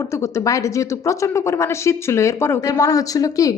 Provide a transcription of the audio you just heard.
করতে করতে বাইরে যেহেতু প্রচন্ড পরিমাণে শীত ছিল, এরপরে ওকে মনে হচ্ছিল কি।